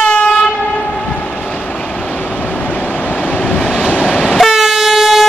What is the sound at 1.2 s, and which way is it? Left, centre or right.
Vehicle, left.